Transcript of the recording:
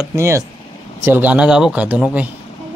नहीं है। चल गाना गाबो का दोनों कोई।